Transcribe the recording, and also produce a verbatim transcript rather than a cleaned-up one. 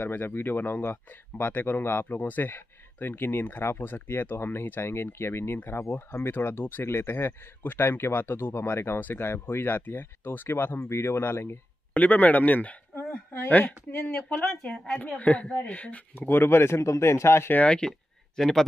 मैं जब वीडियो बनाऊंगा, बातें करूंगा आप लोगों से, तो इनकी नींद ख़राब हो सकती है, तो हम नहीं चाहेंगे इनकी अभी नींद ख़राब हो। हम भी थोड़ा धूप सेक लेते हैं, कुछ टाइम के बाद तो धूप हमारे गांव से गायब हो ही जाती है, तो उसके बाद हम वीडियो बना लेंगे। बोली पे मैडम नींद है गोरबर ऐसे तुम तो इंसा है कि जनी पता।